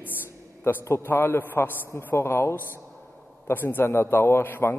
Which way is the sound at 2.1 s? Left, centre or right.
Left.